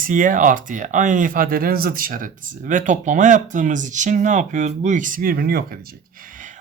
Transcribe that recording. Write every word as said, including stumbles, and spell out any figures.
Y artı y. Aynı ifadelerin zıt işaretlisi. Ve toplama yaptığımız için ne yapıyoruz? Bu ikisi birbirini yok edecek.